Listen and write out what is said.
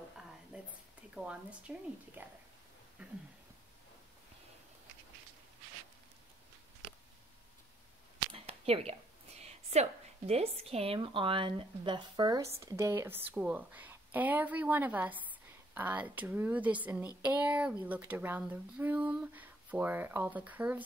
Let's go on this journey together. Here we go. So this came on the first day of school. Every one of us drew this in the air. We looked around the room for all the curves.